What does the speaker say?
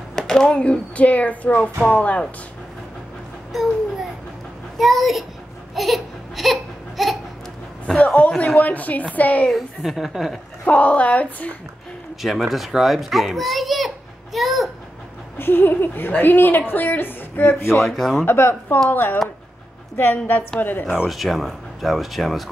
Don't you dare throw Fallout. It's the only one she saves. Fallout. Gemma describes games. If you need a clear description You like that one? About Fallout, then that's what it is. That was Gemma. That was Gemma's.